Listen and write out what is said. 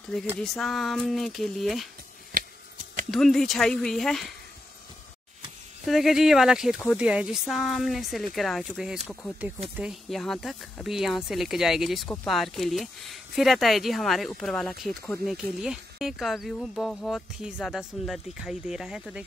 तो देखिए जी सामने के लिए धुंध ही छाई हुई है। तो देखिए जी ये वाला खेत खोद दिया है जी, सामने से लेकर आ चुके हैं इसको खोदते खोदते यहाँ तक। अभी यहाँ से लेकर जाएंगे जी इसको पार के लिए। फिर आता है जी हमारे ऊपर वाला खेत खोदने के लिए। का व्यू बहुत ही ज़्यादा सुंदर दिखाई दे रहा है। तो देख।